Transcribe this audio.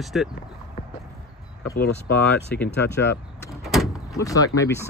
It. A couple little spots he can touch up. Looks like maybe